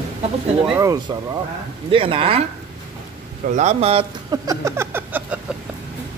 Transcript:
Tapos ka na, Wow, sarap. Hindi ka na? Salamat.